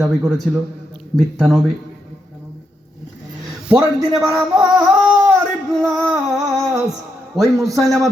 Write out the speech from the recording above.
দাবি করেছিল, মিথ্যা নবী। পরের দিন এবার আমর ইবনুল আস ওই মুসাইলামা।